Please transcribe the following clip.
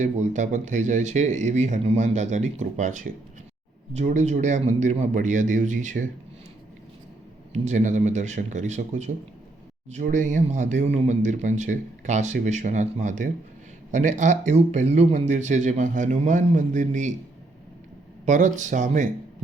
બોલતા પણ થઈ જાય છે, એવી હનુમાન દાદાની કૃપા છે. જોડે જોડે આ મંદિરમાં બળિયાદેવજી છે, જેના તમે દર્શન કરી શકો છો. જોડે અહીંયા મહાદેવનું મંદિર પણ છે, કાશી વિશ્વનાથ મહાદેવ. અને આ એવું પહેલું મંદિર છે જેમાં હનુમાન મંદિરની પરત સામે.